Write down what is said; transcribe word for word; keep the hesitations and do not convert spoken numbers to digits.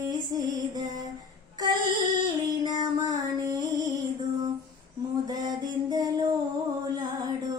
ಸಿದ ಕಲ್ಲಿನ ಮನೆದು ಮುದದಿಂದ ಲೋಲಾಡೋ.